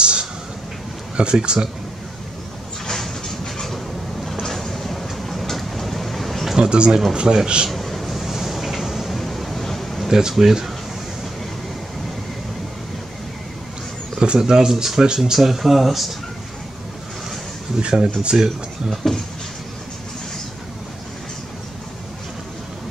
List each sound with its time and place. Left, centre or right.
0.0 s a sound: right
1.1 s speech: right
2.9 s vehicle: centre
6.7 s speech: right
7.7 s a sound: centre
10.0 s speech: centre
14.1 s speech: centre
15.3 s speech: centre
17.7 s speech: right
19.0 s speech: centre